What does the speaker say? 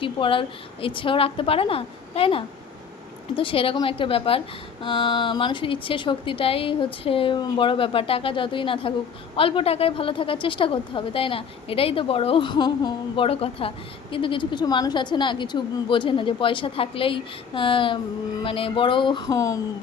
পড়ার ইচ্ছাও রাখতে পারে না, তাই না? তো সেরকম একটা ব্যাপার। মানুষের ইচ্ছে শক্তিটাই হচ্ছে বড় ব্যাপার। টাকা যতই না থাকুক, অল্প টাকায় ভালো থাকার চেষ্টা করতে হবে, তাই না? এটাই তো বড় বড় কথা। কিন্তু কিছু কিছু মানুষ আছে না, কিছু বোঝে না যে পয়সা থাকলেই মানে বড়।